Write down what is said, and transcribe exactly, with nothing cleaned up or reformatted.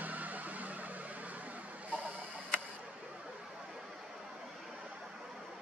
(no speech)